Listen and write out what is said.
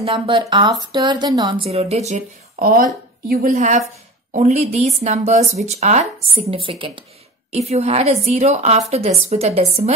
Number after the non-zero digit, all you will have only these numbers which are significant. If you had a 0 after this with a decimal,